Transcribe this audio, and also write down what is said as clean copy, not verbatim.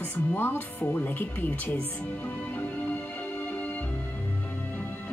For some wild four-legged beauties.